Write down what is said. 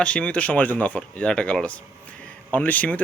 সীমিত সময়ের জন্য অফার। এই যে একটা কালার আছে, অনলি সীমিত।